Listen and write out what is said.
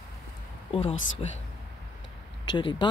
Urosły. Czyli